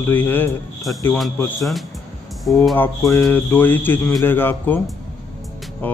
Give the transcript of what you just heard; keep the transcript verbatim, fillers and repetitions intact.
रही है thirty one percent, वो आपको ये दो ही चीज़ मिलेगा आपको।